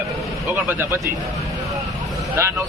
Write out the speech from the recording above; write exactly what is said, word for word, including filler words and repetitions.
ઓગણપચાસ, પચીસ, ચાર નવ.